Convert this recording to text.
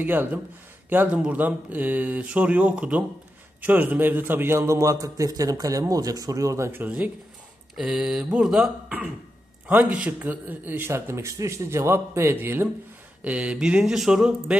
Geldim. Geldim buradan soruyu okudum. Çözdüm. Evde tabii yanında muhakkak defterim kalemim olacak. Soruyu oradan çözecek. Burada hangi şıkkı işaretlemek istiyor? İşte cevap B diyelim. Birinci soru B.